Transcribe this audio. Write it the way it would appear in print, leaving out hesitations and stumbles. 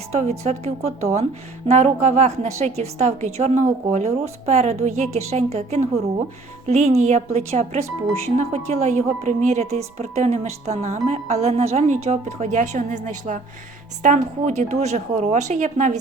100% котон. На рукавах нашиті вставки чорного кольору, спереду є кишенька кенгуру, лінія плеча приспущена, хотіла його приміряти із спортивними штанами, але, на жаль, нічого підходящого не знайшла. Стан худі дуже хороший, я б навіть